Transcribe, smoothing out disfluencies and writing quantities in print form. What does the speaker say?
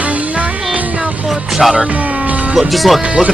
Shot her. Look, just look. Look at.